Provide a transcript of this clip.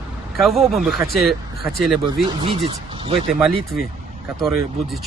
Кого мы бы хотели бы видеть в этой молитве, которая будет.